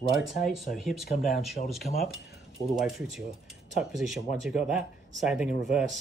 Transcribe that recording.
Rotate, so hips come down, shoulders come up, all the way through to your tuck position. Once you've got that, same thing in reverse.